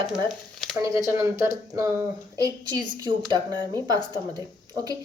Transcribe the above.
टाकणार आणि त्याच्यानंतर एक चीज क्यूब टाकणार मी पास्तामध्ये. ओके.